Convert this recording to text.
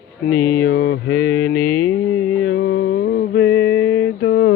নিও হে নিও বেদ।